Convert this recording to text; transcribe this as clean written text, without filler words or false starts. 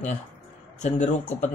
Cenderung ke.